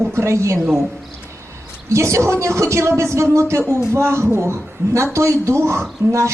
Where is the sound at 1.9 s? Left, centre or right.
Right.